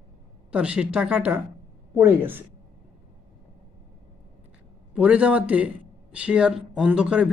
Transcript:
তার সেই টাকাটা পড়ে গেছে। পড়ে যাওয়াতে সে আর অন্ধকারের।